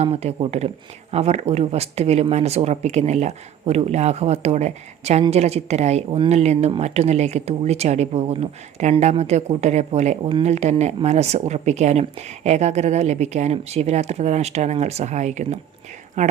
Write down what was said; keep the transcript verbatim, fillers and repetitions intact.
മൂന്നാമത്തെ കൂട്ടരും. അവർ ഒരു വസ്തുവിലും മനസ്സ് ഉറപ്പിക്കുന്നില്ല. ഒരു ലാഘവത്തോടെ ചഞ്ചലചിത്തരായി ഒന്നിൽ നിന്നും മറ്റൊന്നിലേക്ക് തുള്ളിച്ചാടി പോകുന്നു. രണ്ടാമത്തെ കൂട്ടരെപ്പോലെ ഒന്നിൽ തന്നെ മനസ്സ് ഉറപ്പിക്കാനും ഏകാഗ്രത ലഭിക്കാനും ശിവരാത്രി വ്രതാനുഷ്ഠാനങ്ങൾ സഹായിക്കുന്നു.